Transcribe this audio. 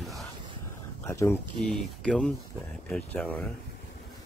가정기 겸 별장을.